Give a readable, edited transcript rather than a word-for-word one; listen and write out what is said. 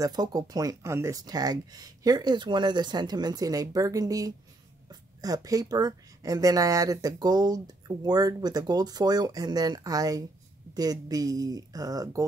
The focal point on this tag. Here is one of the sentiments in a burgundy paper, and then I added the gold word with the gold foil, and then I did the gold.